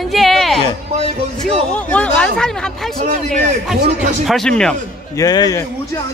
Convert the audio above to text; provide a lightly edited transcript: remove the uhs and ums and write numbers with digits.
이제 예. 지금 완 사람이 한 80명 돼요. 80명. 80명. 예, 예.